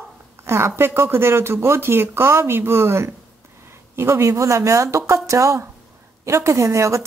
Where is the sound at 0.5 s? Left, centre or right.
Right.